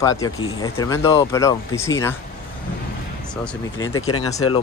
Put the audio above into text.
Patio aquí, es tremendo, perdón, piscina. So, si mis clientes quieren hacerlo.